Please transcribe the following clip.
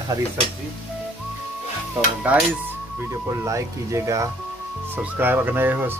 हरी सब्जी। तो guys video को लाइक कीजिएगा, सब्सक्राइब अगर नए हो।